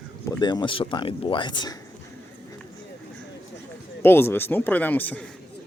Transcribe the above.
Подивимось, що там відбувається. Повз весну пройдемося.